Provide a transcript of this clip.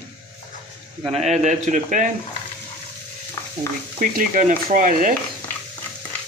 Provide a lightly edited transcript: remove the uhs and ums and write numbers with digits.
I'm going to add that to the pan, and we're quickly going to fry that.